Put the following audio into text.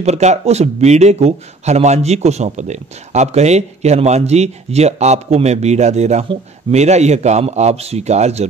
प्रकार उस बीड़े को हनुमान जी को सौंप दे। आप कहें कि हनुमान जी, यह आपको मैं बीड़ा दे रहा हूं, मेरा यह काम आप स्वीकार जरूर।